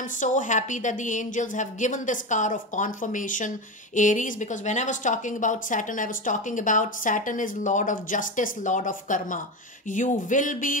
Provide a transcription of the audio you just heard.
I'm so happy that the angels have given this card of confirmation, Aries, because when I was talking about Saturn, I was talking about Saturn is Lord of Justice, Lord of Karma. You will be